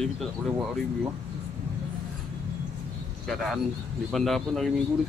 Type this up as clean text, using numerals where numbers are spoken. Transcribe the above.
Jadi kita tak boleh buat review. Keadaan di bandar pun hari Minggu ni.